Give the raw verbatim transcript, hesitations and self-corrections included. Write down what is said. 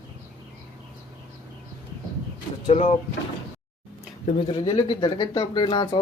તો ચલો, તો મિત્રો, જે કે ધડકન તો આપણે ના.